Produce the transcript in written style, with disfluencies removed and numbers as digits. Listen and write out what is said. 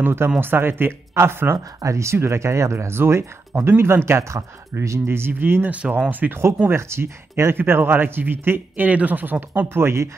Notamment s'arrêter à Flins à l'issue de la carrière de la Zoé en 2024. L'usine des Yvelines sera ensuite reconvertie et récupérera l'activité et les 260 employés.